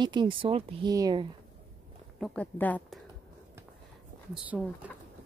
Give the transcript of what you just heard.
Making salt here. Look at that. Salt.